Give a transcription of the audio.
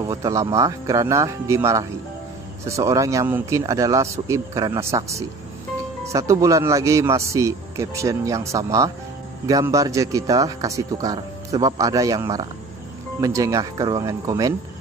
Foto lama kerana dimarahi. Seseorang yang mungkin adalah Suib kerana saksi. Satu bulan lagi masih caption yang sama, gambar je kita kasih tukar sebab ada yang marah. Menjengah ke ruangan komen.